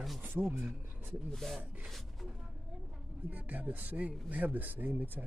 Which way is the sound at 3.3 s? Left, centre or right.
Right.